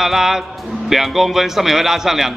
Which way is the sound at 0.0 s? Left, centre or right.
Centre.